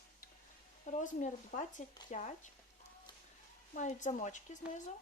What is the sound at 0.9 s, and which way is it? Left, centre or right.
A woman's voice, left.